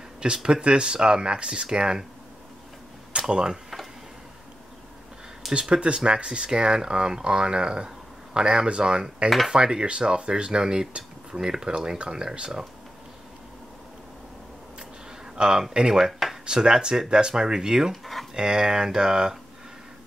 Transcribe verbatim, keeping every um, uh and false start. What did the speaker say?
Just put this uh, MaxiScan, hold on. Just put this MaxiScan um, on, uh, on Amazon and you'll find it yourself. There's no need to, for me to put a link on there. So um, anyway, so that's it. That's my review, and uh,